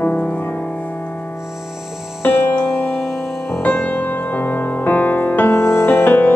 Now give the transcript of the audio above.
(no speech)